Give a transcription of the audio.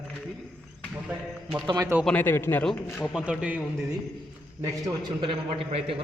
మొత్తం అయితే ఓపెన్ అయితే పెట్టినారు, ఓపెన్ తోటి ఉంది ఇది. నెక్స్ట్ వచ్చి ఉంటారేమో, బట్ ఇప్పుడైతే.